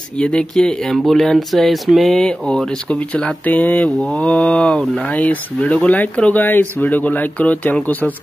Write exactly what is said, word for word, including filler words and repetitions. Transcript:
ये देखिए एम्बुलेंस है इसमें और इसको भी चलाते हैं। वाह नाइस। वीडियो को लाइक करो गाइस, वीडियो को लाइक करो, चैनल को सब्सक्राइब।